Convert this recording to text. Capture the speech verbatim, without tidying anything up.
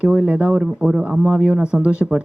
இல்லை ஏதாவது ஒரு ஒரு அம்மாவையோ நான் சந்தோஷப்படுத்த.